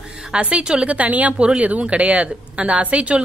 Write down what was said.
அசைச்சொல்லுக்கு தனியா பொருள் எதுவும் கிடையாது. அந்த அசைச்சொல்.